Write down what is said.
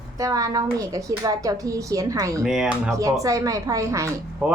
แต่ว่าน้องมี่ก็คิดว่าเจ้าที่เขียนให้ แม่นครับ เขียนใส่ไม้ไผ่ให้ เพราะ